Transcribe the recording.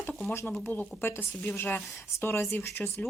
Можна би було купити собі вже 100 разів щось.